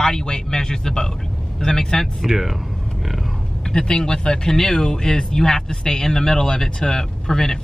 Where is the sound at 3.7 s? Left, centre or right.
Left.